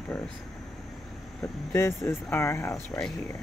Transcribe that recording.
But this is our house right here.